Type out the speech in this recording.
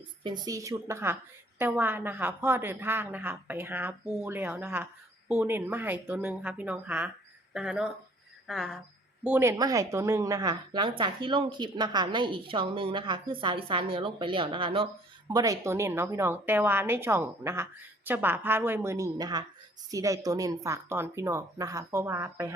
เป็น4ชุดนะคะ แต่ว่านะคะพ่อเดินทางนะคะ ไปหาปูแล้วนะคะ ปูเน้นมาให้ตัวหนึ่งค่ะพี่น้องคะนะคะเนาะ ปูเน้นมาให้ตัวหนึ่งนะคะ หลังจากที่ลงคลิปนะคะ ในอีกช่องหนึ่งนะคะ คือสาวอีสานเหนือลงไปแล้วนะคะเนาะบ่ได้ตัวเน้นเนาะพี่น้อง แต่ว่าในช่องนะคะฉบาผ้ารวยมือนี้นะคะสีได้ตัวเน้นฝากตอนพี่น้องนะคะ เพราะว่าไป